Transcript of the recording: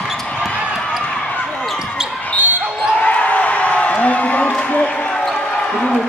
And basket.